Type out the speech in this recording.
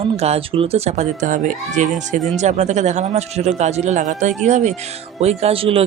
গাছগুলোতে চাপা দিতে হবে। সেদিন যে আপনাদেরকে দেখালাম না ছোটো ছোটো গাছগুলো লাগাতে হয় কীভাবে, ওই গাছগুলো।